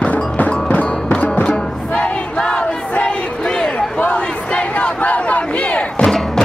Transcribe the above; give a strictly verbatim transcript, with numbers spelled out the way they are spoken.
Say it loud and say it clear. Police state not welcome here.